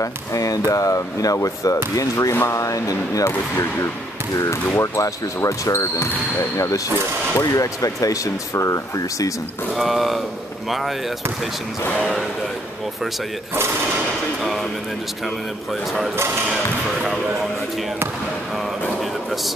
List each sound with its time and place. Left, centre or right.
0.0 s speech: left
3.3 s speech: left
4.9 s speech: left
7.4 s speech: left
9.8 s a man's voice: centre
12.0 s a man's voice: centre
14.4 s a man's voice: centre
18.9 s a sound: centre